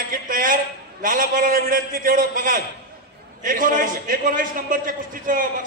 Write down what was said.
Jacket तयार. लाला पालाला विनंती, तेवढं बघा. 19 नंबरच्या कुस्तीचं.